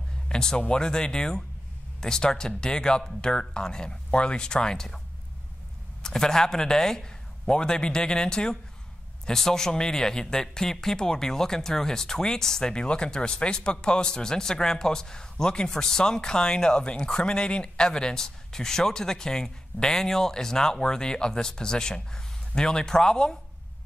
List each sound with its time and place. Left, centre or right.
0.3 s speech: centre
6.0 s speech: centre